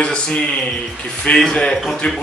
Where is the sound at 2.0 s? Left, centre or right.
Left.